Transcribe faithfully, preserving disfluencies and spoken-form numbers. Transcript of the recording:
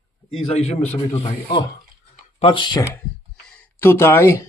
I zajrzymy sobie tutaj. O, patrzcie. Tutaj.